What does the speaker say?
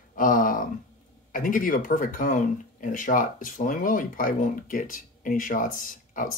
I think if you have a perfect cone and the shot is flowing well, you probably won't get any shots outside.